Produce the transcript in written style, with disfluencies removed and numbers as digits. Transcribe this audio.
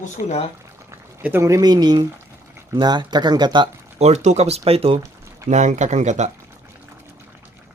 Ko na itong remaining na kakanggata or 2 cups pa ito ng kakanggata.